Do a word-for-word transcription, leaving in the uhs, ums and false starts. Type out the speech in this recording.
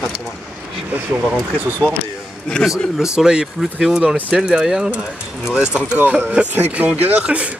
Pas trop mal. Je sais pas si on va rentrer ce soir, mais euh, Le, le soleil est plus très haut dans le ciel derrière. Là. Ouais, il nous reste encore cinq longueurs.